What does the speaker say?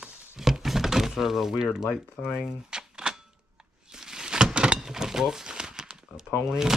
Some sort of a weird light thing. A book. A pony.